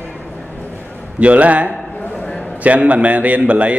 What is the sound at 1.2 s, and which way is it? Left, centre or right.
Speech, right.